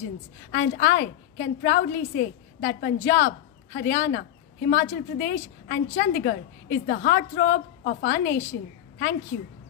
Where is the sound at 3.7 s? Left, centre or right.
Left.